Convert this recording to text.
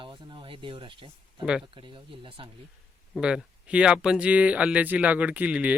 गावाचं नाव आहे देवराष्ट्र, तालुका कडेगाव, जिल्हा सांगली. बर, ही आपण जी आल्याची लागवड केलेली आहे.